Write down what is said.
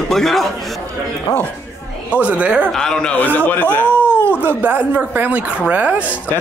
Look it up. Oh. Oh, is it there? I don't know. Is it, what is that? Oh, the Battenberg family crest?